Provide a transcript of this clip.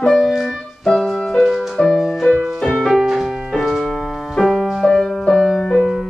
(no speech)